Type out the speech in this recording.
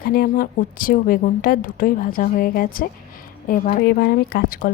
এখানে আমার উচ্ছে ও বেগুনটা দুটোই ভাজা হয়ে গেছে। এবার আমি কাঁচকলা।